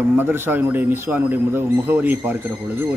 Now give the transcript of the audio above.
மதரசாவினுடைய நிஸ்வானுடைய முகவரியை பார்க்கிற பொழுது ஒரு